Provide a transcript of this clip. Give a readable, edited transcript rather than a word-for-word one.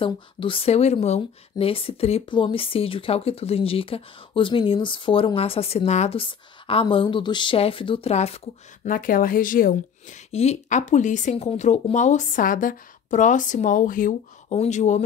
Do seu irmão nesse triplo homicídio, que, ao que tudo indica, os meninos foram assassinados a mando do chefe do tráfico naquela região. E a polícia encontrou uma ossada próximo ao rio onde o homem